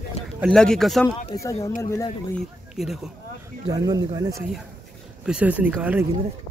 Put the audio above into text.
अल्लाह की कसम ऐसा जानवर मिला है कि भाई ये देखो जानवर निकाले सही है, पैसे वैसे निकाल रहे गिन रहे।